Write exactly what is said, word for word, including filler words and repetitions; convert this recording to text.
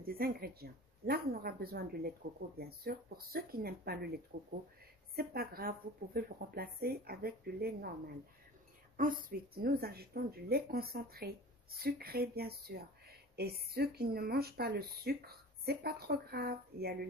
Des ingrédients. Là, on aura besoin du lait de coco, bien sûr. Pour ceux qui n'aiment pas le lait de coco, c'est pas grave, vous pouvez le remplacer avec du lait normal. Ensuite, nous ajoutons du lait concentré, sucré bien sûr. Et ceux qui ne mangent pas le sucre, c'est pas trop grave. Il y a le